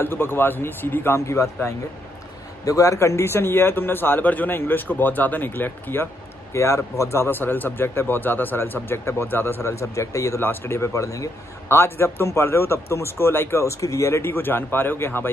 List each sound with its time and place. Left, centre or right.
0.0 s speech: left
10.4 s speech: left
11.7 s speech: left